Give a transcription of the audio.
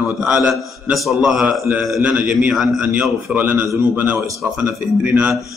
وتعالى. نسأل الله لنا جميعا أن يغفر لنا ذنوبنا وإسرافنا في أمرنا.